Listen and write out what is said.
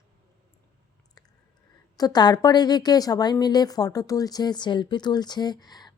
তো তারপর এদিকে সবাই মিলে ফটো তুলছে, সেলফি তুলছে।